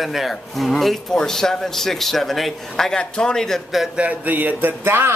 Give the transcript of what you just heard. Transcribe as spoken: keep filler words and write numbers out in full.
In there. Mm-hmm. eight four seven, six seven eight. I got Tony the the the the, the Don.